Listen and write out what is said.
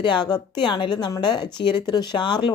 അകത്തിയാണെങ്കിലും നമ്മുടെ ചീര ഇത്തിരി ഉഷാറിൽ.